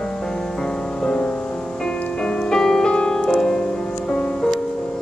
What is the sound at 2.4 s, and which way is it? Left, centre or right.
Music, centre.